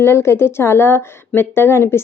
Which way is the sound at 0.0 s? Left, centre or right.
Left.